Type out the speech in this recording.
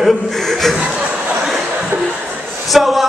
So,